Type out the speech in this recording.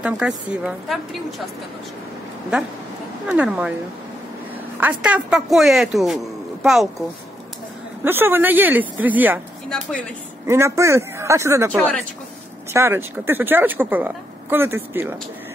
Там красиво. Там три участка наших. Да? Ну, нормально. Оставь в покое эту палку. Ну что, вы наелись, друзья? И напились. И напились? А что ты напилась? Чарочку. Чарочку. Ты что, чарочку пила? Коли ти спіла?